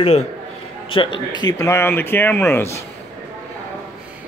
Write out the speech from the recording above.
To check, keep an eye on the cameras.